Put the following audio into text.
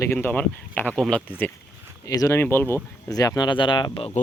কিন্তু আমার টাকা কম লাগতেছে। এই জন্য আমি বলবো যে আপনারা যারা।